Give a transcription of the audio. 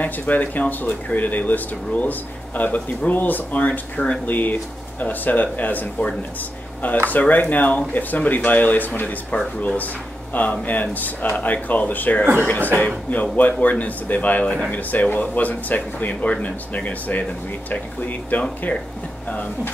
Enacted by the council. It created a list of rules, but the rules aren't currently set up as an ordinance. So right now, if somebody violates one of these park rules, and I call the sheriff, they're going to say, you know, what ordinance did they violate? I'm going to say, well, it wasn't technically an ordinance. And they're going to say, then we technically don't care.